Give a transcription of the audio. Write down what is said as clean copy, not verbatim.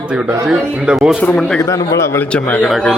விட்டாச்சு. இந்த வாஷ்ரூம் தான் இவ்வளோ வெளிச்சமாக கிடக்கு.